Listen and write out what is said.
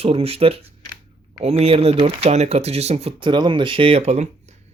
Sormuşlar. Onun yerine 4 tane katı cisim fıttıralım da şey yapalım.